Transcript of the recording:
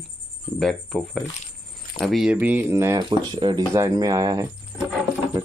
Back profile. अभी ये भी नया कुछ डिज़ाइन में आया है।